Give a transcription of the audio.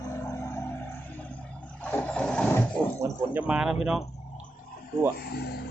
โอ้เหมือนฝนจะมานะพี่น้อง ดูอ่ะ